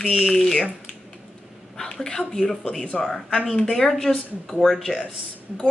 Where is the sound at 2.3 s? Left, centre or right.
Centre.